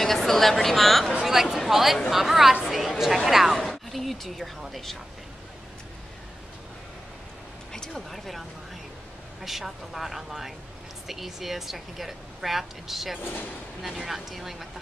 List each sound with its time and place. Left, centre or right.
0.0 s a woman's voice: centre
7.7 s a woman's voice: centre
13.2 s speech: left
13.8 s a woman's voice: centre